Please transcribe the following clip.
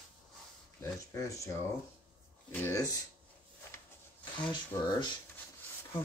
The special is Casper's.